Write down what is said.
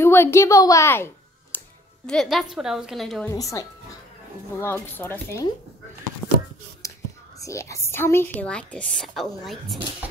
Do a giveaway. That's what I was going to do in this like vlog sort of thing. So yes, tell me if you like this light.